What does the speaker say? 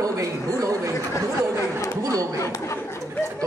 हो गई, भूल हो गई, भूल हो गई, भूल हो गई। तो।